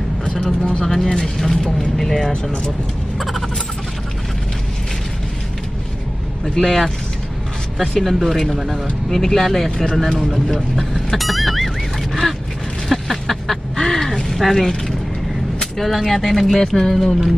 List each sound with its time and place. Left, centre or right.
0.3 s speech: centre
6.5 s speech: centre
7.9 s speech: centre
10.1 s speech: centre
11.1 s a sound: centre
15.8 s speech: centre